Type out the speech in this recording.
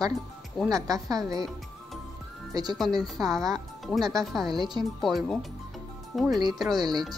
Una taza de leche condensada, una taza de leche en polvo, un litro de leche.